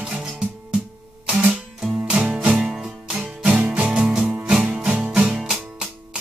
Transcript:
(no speech)